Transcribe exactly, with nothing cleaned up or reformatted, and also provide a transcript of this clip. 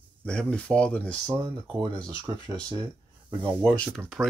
The Heavenly Father and His Son, according as the scripture has said. We're gonna worship and pray.